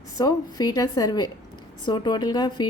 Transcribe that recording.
So foetal survey. So టోటల్గా.